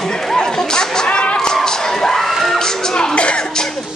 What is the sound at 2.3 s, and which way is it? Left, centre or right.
Music, centre.